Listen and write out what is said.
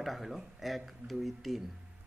হলো? 1, 2, 3।